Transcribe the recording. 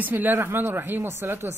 بسم الله الرحمن الرحيم، والصلاة.